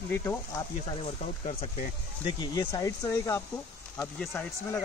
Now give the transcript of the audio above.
Athlete हो, आप ये सारे वर्कआउट कर सकते हैं। देखिए ये साइड्स रहेगा आपको, अब ये साइड्स में लगा।